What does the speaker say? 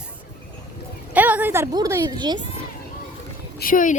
Evet arkadaşlar, burada yüzeceğiz. Şöyle.